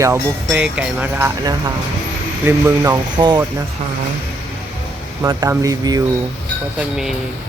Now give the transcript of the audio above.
ตี๋ยวบุฟเฟ่ไก่มะระนะคะ ริมบึงหนองโคตรนะคะ มาตามรีวิวก็จะมี